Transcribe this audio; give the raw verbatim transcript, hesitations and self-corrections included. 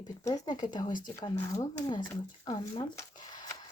Підписники та гості каналу, мене звуть Анна.